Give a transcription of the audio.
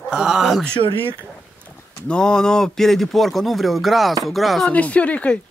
Ah, șoric. Nu, nu, piele de porco, nu vreau, grasul, grasul. Nu, șoric.